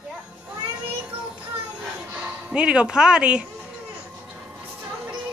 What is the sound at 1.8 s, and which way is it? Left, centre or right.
Music, centre.